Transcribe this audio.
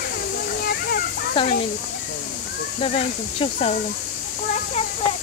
Salam aleyküm. Davay, çoq sağ oluñ.